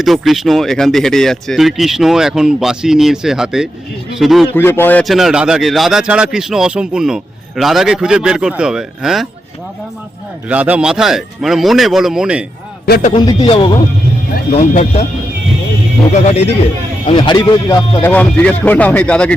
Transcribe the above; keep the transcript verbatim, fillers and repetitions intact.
তো কৃষ্ণ এখান দিয়ে হেঁটে যাচ্ছে। শ্রীকৃষ্ণ এখন বাঁশি নিয়েছে হাতে, শুধু খুঁজে পাওয়া যাচ্ছে না রাধাকে। রাধা ছাড়া কৃষ্ণ অসম্পূর্ণ, রাধাকে খুঁজে বের করতে হবে। হ্যাঁ, রাধা মাথায়, মানে মনে বলো, মনে। ঘাটটা কোন দিক দিয়ে যাবো গো? লঞ্চ ঘাটটা, নৌকাঘাট এদিকে। আমি হারিয়ে ফেলেছি রাস্তা। দেখো, আমি জিজ্ঞেস করলাম এই দাদাকে।